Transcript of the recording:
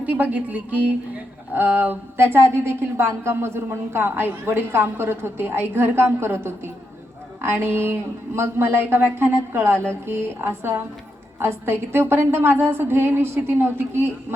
ती बघितली की त्याच्या आधी देखील बांधकाम मजूर म्हणून आई वडील काम करत होते, आई घरकाम करत होती. आणि मग मला एका व्याख्यानात कळालं की असं असतंय की तोपर्यंत माझं असं ध्येय निश्चिती नव्हती की.